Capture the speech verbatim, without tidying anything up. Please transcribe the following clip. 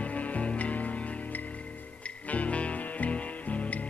(no speech)